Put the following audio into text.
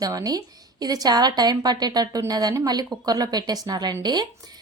ఇది చాలా టైం పట్టేటట్టు ఉన్నదని మళ్ళీ కుక్కర్లో పెట్టేసినారండి.